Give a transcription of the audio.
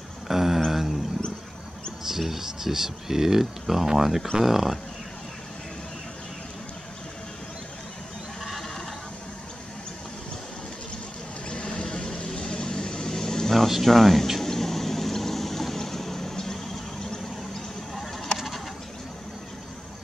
And just disappeared behind a cloud. How strange.